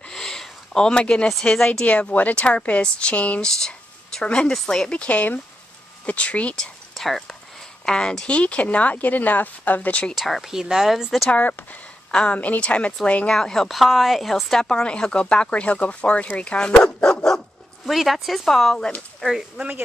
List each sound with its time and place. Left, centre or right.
0.1 s a sound: centre
1.4 s speech: centre
1.7 s speech: left
6.5 s speech: centre
10.1 s speech: centre
11.2 s speech: left
13.3 s speech: centre
13.7 s speech: centre
17.8 s speech: centre